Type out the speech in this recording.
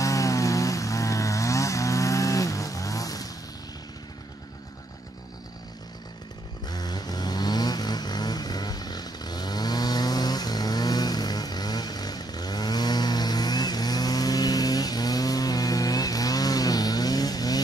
(no speech)